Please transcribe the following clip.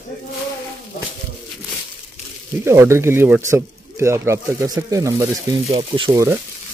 ठीक है, ऑर्डर के लिए व्हाट्सएप पे आप रब्ता कर सकते हैं, नंबर स्क्रीन पे आपको शो हो रहा है।